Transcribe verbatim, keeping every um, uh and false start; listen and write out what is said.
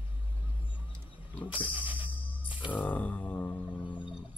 Okay. Uh,